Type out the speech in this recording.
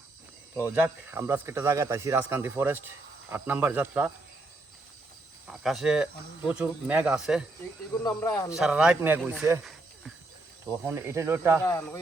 তো যাক, আমরা আজকে একটা জায়গায় আইছি, রাজকান্দি ফরেস্ট, 8 নাম্বার যাত্রা। আকাশে প্রচুর মেঘ আছে, সারা রাত মেঘ হইছে। তো এখন এটা হলো একটা।